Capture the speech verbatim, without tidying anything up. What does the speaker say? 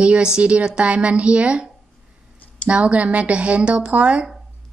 You see little diamond here. Now we're gonna make the handle part.